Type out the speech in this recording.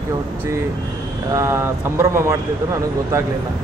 ಹೊಚ್ಚಿ ಸಂಭ್ರಮ ಮಾಡ್ತಿದ್ರು, ನನಗೆ ಗೊತ್ತಾಗಲಿಲ್ಲ.